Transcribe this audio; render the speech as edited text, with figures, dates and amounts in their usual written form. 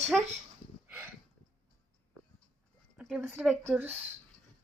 Girmesini bekliyoruz.